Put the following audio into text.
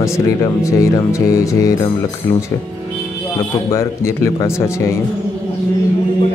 શ્રીરામ જય રામ જય જય રામ લખેલું છે. લગભગ 12 જેટલી ભાષા છે અહીંયા.